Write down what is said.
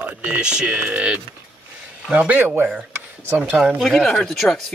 Edition. Now be aware, sometimes you have to Look, you don't hurt the truck's.